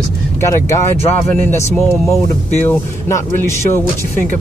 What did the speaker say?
Got a guy driving in that small motormobile. Not really sure what you think.